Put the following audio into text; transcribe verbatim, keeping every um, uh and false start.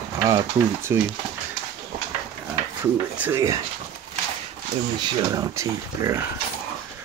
I'll prove it to you. I'll prove it to you. Let me show them teeth, girl.